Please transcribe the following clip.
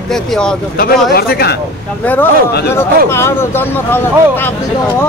त्यति हो हजुर। तपाईँको घर चाहिँ कहाँ? मेरो त पहाड जन्मथलो ताप्लेजुङ हो।